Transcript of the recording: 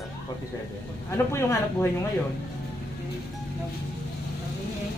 47. Ano po yung hanap buhay nyo ngayon? Nag-hingi.